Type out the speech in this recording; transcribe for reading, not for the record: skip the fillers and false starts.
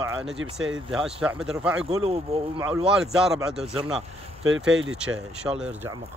نجيب السيد هاشم أحمد الرفاعي يقول، والوالد زاره بعد زرناه في فيليتشا، ان شاء الله يرجع.